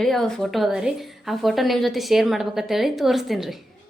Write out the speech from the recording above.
ಅವ್ರ ಫೋಟೋ ಅದ ರೀ. ಆ ಫೋಟೋ ನಿಮ್ಮ ಜೊತೆ ಶೇರ್ ಮಾಡ್ಬೇಕಂತೇಳಿ ತೋರಿಸ್ತೀನಿ ರೀ.